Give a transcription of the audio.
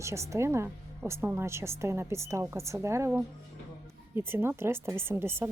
Частина, основна частина, підставка — це дерево. І ціна 380.